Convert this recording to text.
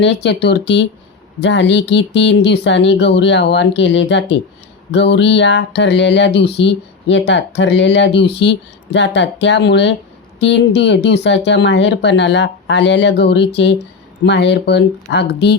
गणेश चतुर्थी झाली की 3 दिवसांनी गौरी आवाहन केले जाते. गौरी या ठरलेल्या दिवशी येतात, ठरलेल्या दिवशी जातात. त्यामुळे 3 दिवसाच्या माहेरपणाला आलेल्या गौरीचे माहेरपण अगदी.